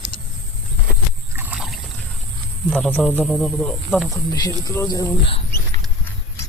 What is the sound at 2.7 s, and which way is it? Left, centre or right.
Speech, centre.